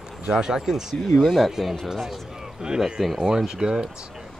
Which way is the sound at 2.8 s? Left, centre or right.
Centre.